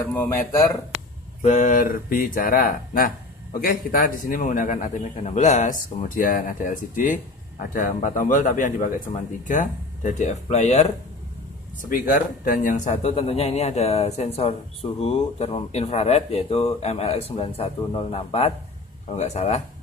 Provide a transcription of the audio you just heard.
Termometer berbicara. Nah, oke, kita di sini menggunakan ATmega 16, kemudian ada LCD, ada 4 tombol tapi yang dipakai cuma 3, ada DF player, speaker, dan yang satu tentunya ini ada sensor suhu infrared yaitu MLX91064 kalau nggak salah.